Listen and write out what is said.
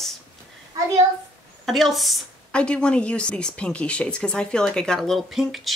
Adios. Adios. I do want to use these pinky shades because I feel like I got a little pink.